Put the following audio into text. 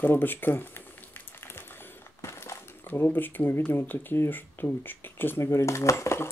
Коробочке мы видим вот такие штучки. Честно говоря, не знаю, что